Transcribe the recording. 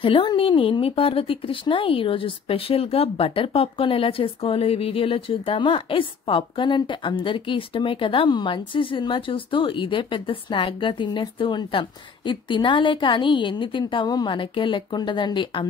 Hello అండి, నేను మీ పార్వతీ కృష్ణ. ఈరోజు స్పెషల్గా బటర్ పాప్కార్న్ ఎలా చేసుకోవాలో ఈ వీడియోలో చూద్దామా. ఎస్, పాప్కార్న్ అంటే అందరికీ ఇష్టమే కదా. మంచి సినిమా చూస్తూ ఇదే పెద్ద స్నాక్గా తినేస్తూ ఉంటాం. ఇది తినాలే కానీ ఎన్ని తింటామో మనకే లెక్కుండదండి.